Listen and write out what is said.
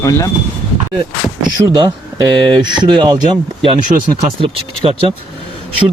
Önlem. Şurada şurayı alacağım. Yani şurasını kastırıp çıkartacağım. Şurada.